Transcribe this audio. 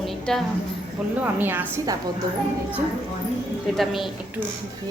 পনিরটা বললো আমি আসি তারপর দেবো। এই যে এটা আমি একটু।